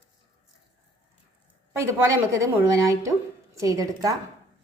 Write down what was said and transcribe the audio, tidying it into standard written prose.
അപ്പോൾ ഇതുപോലെ നമുക്കിത് മുഴുവനായിട്ടും ചെയ്തെടുക്കാം.